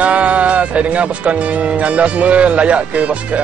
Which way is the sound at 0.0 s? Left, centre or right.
Right.